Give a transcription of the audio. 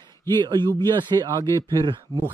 ये अयूबिया से आगे फिर।